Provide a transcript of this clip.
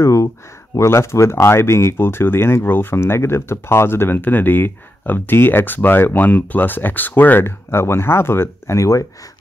We're left with I being equal to the integral from negative to positive infinity of dx by 1 plus x squared, one half of it anyway.